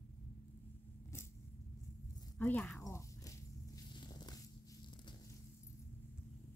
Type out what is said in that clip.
เอาหญ้าออก